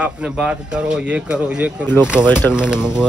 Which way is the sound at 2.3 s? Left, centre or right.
Centre.